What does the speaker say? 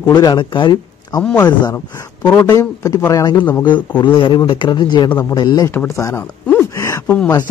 കുളിരാണ് കാര്യം. അമ്മാതിരി സാധനം. പൊറോട്ടയും പറ്റി പറയുകയാണെങ്കിൽ നമുക്ക് കൂടുതൽ കാര്യങ്ങൾ ഡെക്കറേറ്റും ചെയ്യേണ്ട നമ്മുടെ എല്ലാം ഇഷ്ടപ്പെട്ട സാധനമാണ്. അപ്പം.